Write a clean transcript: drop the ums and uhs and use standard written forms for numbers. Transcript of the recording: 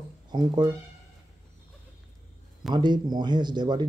Shankar, Mahadev, Mahesh, দেৱাদি।